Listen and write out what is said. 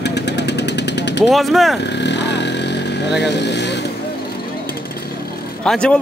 Bo'g'ozmi? Barakasini bersin. Qancha bo'ldi?